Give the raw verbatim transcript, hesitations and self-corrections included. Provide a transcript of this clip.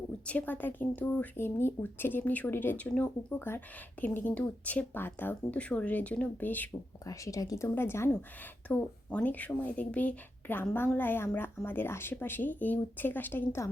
উচ্ছে পাতা কিন্তু এমনি উচ্ছে যেমনি শরীরের জন্য উপকার, তেমনি কিন্তু উচ্ছে পাতাও কিন্তু শরীরের জন্য বেশ উপকার, সেটা কি তোমরা জানো? তো অনেক সময় দেখবে গ্রাম বাংলায় আমরা আমাদের আশেপাশে এই উচ্ছে গাছটা কিন্তু।